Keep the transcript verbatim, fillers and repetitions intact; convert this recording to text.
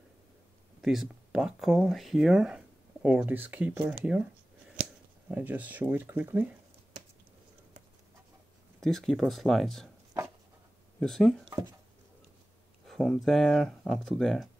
This buckle here, or this keeper here, I just show it quickly. This keeper slides, you see, from there up to there.